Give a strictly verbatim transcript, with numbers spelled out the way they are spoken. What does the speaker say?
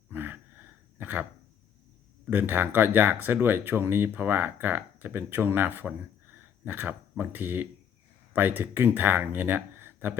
มานะครับ เดินทางก็ยากซะด้วยช่วงนี้เพราะว่าก็จะเป็นช่วงหน้าฝน นะครับ บางที ไปถึงครึ่งทางอย่างเงี้ยถ้า